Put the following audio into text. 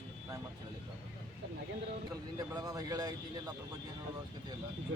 ನಾ ಮತ್ತೆ ಹೇಳಲಿಕ್ಕೆ. ಸರ್, ನಾಗೇಂದ್ರ ಅವರು ನಿನ್ನೆ ಬೆಳಗಾವಿ ಹೇಳಿ ಐತಿ, ಇನ್ನೇನು ಅದ್ರ ಬಗ್ಗೆ ಹೇಳೋದು ಅವಶ್ಯಕತೆ ಇಲ್ಲ.